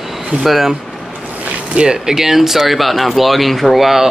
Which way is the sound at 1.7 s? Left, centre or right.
Right.